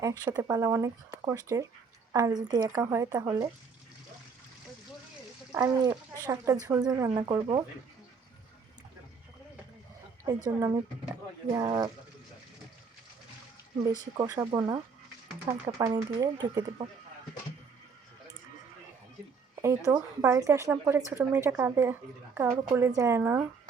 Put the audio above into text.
একসাথে পালা অনেক কষ্টের, আর যদি একা হয় তাহলে। আমি শাকটা ঝোল ঝোল রান্না করব, এর জন্য আমি বেশি কষাবো না, হালকা পানি দিয়ে ঢেকে দেব। এই তো বাড়িতে আসলাম পরে ছোটো মেয়েটা কাঁদে, কারোর কোলে যায় না।